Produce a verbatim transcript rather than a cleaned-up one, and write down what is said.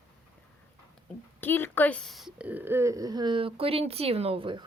Кількість корінців нових.